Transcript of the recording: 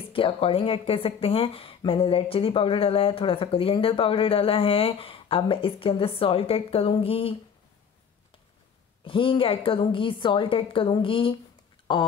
इसके according add कर सकते हैं। मैंने red chilli powder डाला है, थोड़ा सा कोरिएंडर पाउडर डाला है। अब मैं इसके अंदर सॉल्ट ऐड करूँगी, हींग ऐड करूँगी, सॉल्ट ऐड करूँगी।